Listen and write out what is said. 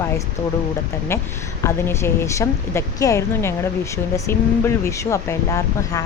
പായസത്തോടു കൂടെ തന്നെ. അതിനുശേഷം ഇതൊക്കെയായിരുന്നു ഞങ്ങളുടെ വിഷുവിന്റെ സിമ്പിൾ വിഷു. അപ്പോൾ എല്ലാവർക്കും.